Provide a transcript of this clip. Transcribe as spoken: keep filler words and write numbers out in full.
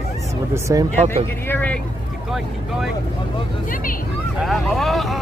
It's with the same puppet. Yeah, make an earring. Keep going, keep going. Jimmy. Uh, oh.